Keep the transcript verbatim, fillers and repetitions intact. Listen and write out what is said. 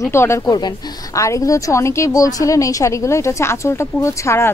দ্রুত অর্ডার করবেন। আর এগুলো হচ্ছে অনেকেই বলছিলেন এই শাড়িগুলো, এটা হচ্ছে আঁচলটা পুরো ছাড়া।